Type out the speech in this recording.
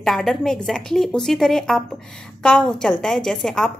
Retarder में exactly उसी तरह आपका चलता है जैसे आप।